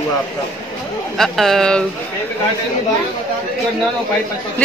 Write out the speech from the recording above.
आपका।